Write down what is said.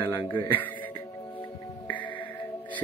Langkre.